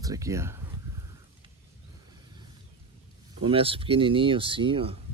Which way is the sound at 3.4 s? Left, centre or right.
Centre.